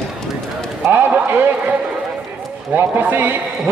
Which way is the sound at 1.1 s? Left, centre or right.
Right.